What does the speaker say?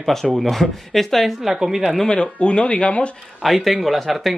Paso 1. Esta es la comida número 1, digamos. Ahí tengo la sartén.